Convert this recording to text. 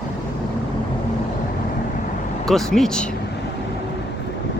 Kosmici.